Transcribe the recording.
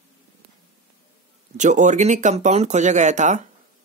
जो organic compound खोजा गया था।